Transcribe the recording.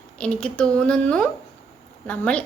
എനിക്ക് തോന്നുന്നു നമ്മൾ